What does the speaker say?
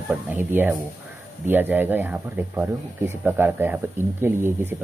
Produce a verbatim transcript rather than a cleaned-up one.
पर नहीं दिया है वो दिया जाएगा। यहाँ पर देख पा रहे हो किसी प्रकार का यहाँ पर इनके लिए किसी।